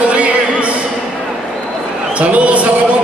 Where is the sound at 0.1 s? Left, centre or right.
Right.